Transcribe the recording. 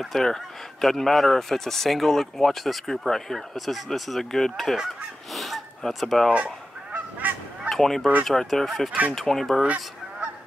There. Doesn't matter if it's a single. Look, watch this group right here. This is a good tip. That's about 20 birds right there, 15, 20 birds.